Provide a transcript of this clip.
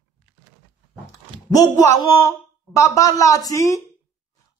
Gbogbo àwọn baba ńlá tí.